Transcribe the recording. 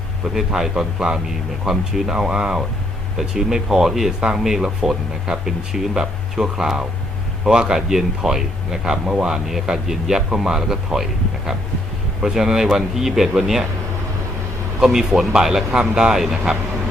ประเทศไทยตอนกลางมีเหมือนความชื้นอ้าวๆแต่ชื้นไม่พอที่จะสร้างเมฆและฝนนะครับ เป็นชื้นแบบชั่วคราว เพราะว่าอากาศเย็นถอยนะครับ เมื่อวานนี้อากาศเย็นแยบเข้ามาแล้วก็ถอยนะครับ เพราะฉะนั้นในวันที่ 21 วันนี้ ก็มีฝนบ่ายและค่ำได้นะครับ